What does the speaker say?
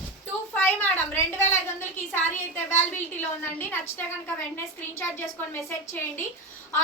25 madam, 2500కి ఈ శారీ అయితే అవైలబిలిటీలో ఉందండి. నచ్చితే కనుక వెంటనే స్క్రీన్ షాట్ చేసుకొని మెసేజ్ చేయండి.